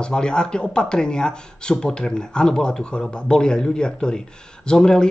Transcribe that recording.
Valí a aké opatrenia sú potrebné. Áno, bola tu choroba. Boli aj ľudia, ktorí zomreli.